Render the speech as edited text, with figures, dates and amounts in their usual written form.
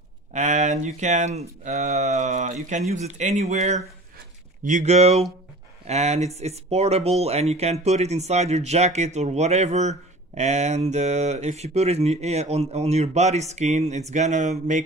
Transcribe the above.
And you can use it anywhere you go, and it's portable, and you can put it inside your jacket or whatever. And if you put it on your body skin, it's gonna make